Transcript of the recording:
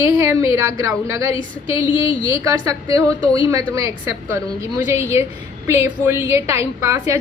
ये है मेरा ग्राउंड, अगर इसके लिए ये कर सकते हो तो ही मैं तुम्हें एक्सेप्ट करूँगी। मुझे ये प्लेफुल, ये टाइम पास या।